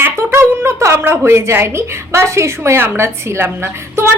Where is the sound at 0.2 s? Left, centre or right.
Right.